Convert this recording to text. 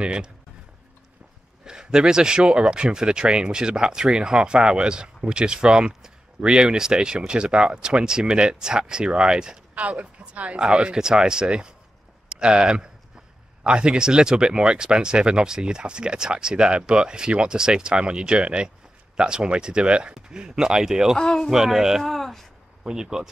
There is a shorter option for the train, which is about 3.5 hours, which is from Rioni Station, which is about a 20-minute taxi ride out of Kutaisi. Out of Kutaisi. I think it's a little bit more expensive, and obviously you'd have to get a taxi there, but if you want to save time on your journey, that's one way to do it. Not ideal. Oh my gosh. When you've got